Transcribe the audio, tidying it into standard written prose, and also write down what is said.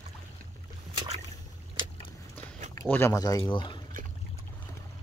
오자마자 이거.